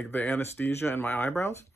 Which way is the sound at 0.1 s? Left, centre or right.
Left.